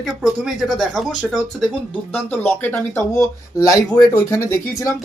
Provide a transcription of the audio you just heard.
প্রথমেই যেটা দেখাবো সেটা হচ্ছে দেখুন দুর্দান্ত লকেট। আমি তাও লাইভ ওয়েট ওইখানে দেখিয়েছিলাম।